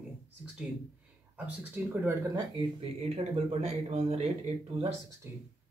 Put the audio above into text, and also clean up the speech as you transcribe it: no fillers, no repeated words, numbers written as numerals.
16। अब 16 को डिवाइड करना है 8 पे, 8 का टेबल पढ़ना है, 8 1 ज़ार 8, 8 2 ज़ार 16।